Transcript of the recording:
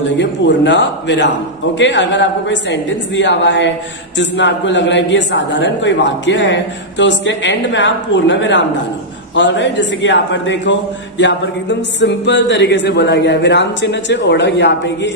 बोलेंगे पूर्ण विराम। ओके, अगर आपको कोई सेंटेंस दिया हुआ है जिसमें आपको लग रहा है कि ये साधारण कोई वाक्य है, तो उसके एंड में आप पूर्ण विराम डालो। ऑलराइट, जैसे कि यहाँ पर देखो, यहाँ पर एकदम सिंपल तरीके से बोला गया है, विराम चिन्हाची ओळख यापैकी।